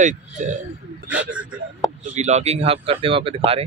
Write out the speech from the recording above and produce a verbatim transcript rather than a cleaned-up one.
तो व्लॉगिंग आप करते हुए आपको दिखा रहे हैं।